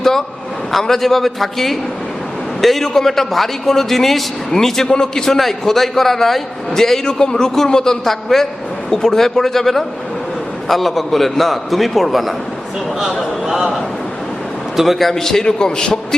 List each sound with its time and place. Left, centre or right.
0.7 s a man's voice: centre
14.8 s a man's voice: centre